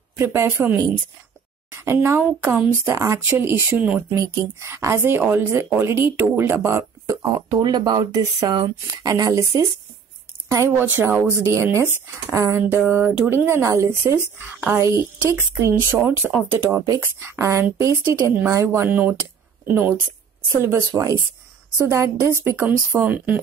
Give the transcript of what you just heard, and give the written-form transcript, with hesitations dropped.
Prepare for mains. And now comes the actual issue note making. As I already told about this analysis, I watch Rao's DNS, and during the analysis, I take screenshots of the topics and paste it in my OneNote notes syllabus wise, so that this becomes for